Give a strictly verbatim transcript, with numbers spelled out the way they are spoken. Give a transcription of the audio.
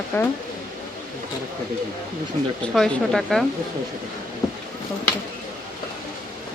টাকা। আরেকটা দেখুন, খুবই সুন্দর একটা। ছয়শো টাকা। ছয়শো টাকা। ওকে।